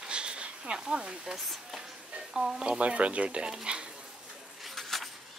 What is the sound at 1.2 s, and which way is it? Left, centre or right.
Speech, centre.